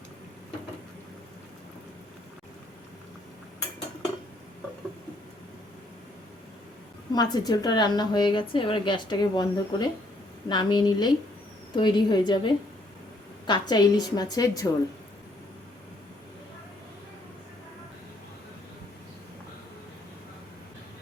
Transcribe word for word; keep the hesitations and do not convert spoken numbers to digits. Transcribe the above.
মাছের ঝোলটা রান্না হয়ে গেছে। এবার গ্যাসটাকে বন্ধ করে নামিয়ে নিলেই তৈরি হয়ে যাবে কাঁচা ইলিশ মাছের ঝোল।